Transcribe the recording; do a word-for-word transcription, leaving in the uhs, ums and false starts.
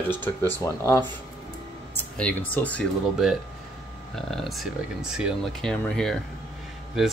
I just took this one off, and you can still see a little bit. Uh, let's see if I can see it on the camera here. It is